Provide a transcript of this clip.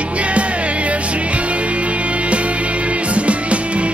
Синее жизни.